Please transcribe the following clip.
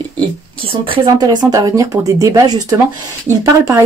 Et qui sont très intéressantes à retenir pour des débats justement. Il parle par